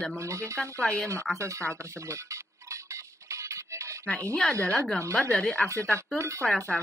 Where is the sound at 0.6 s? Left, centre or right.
Centre.